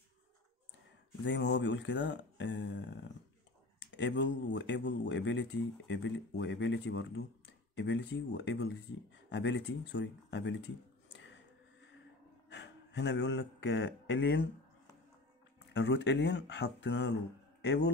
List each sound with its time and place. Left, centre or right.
1.2 s speech: left
11.1 s a sound: left
12.4 s speech: left
15.7 s speech: left